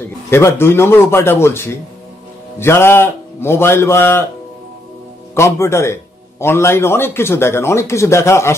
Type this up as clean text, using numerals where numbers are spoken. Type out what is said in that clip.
এবার 2 নম্বর উপায়টা বলছি, যারা মোবাইল বা কম্পিউটারে অনলাইনে অনেক কিছু দেখেন, অনেক কিছু দেখা।